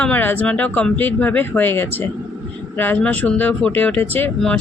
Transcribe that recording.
আমার রাজমাটাও কমপ্লিটভাবে হয়ে গেছে। রাজমা সুন্দর ফুটে উঠেছে।